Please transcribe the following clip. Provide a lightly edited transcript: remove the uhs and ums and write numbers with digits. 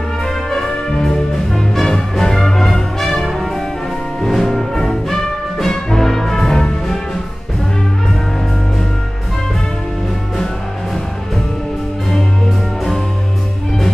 (no speech)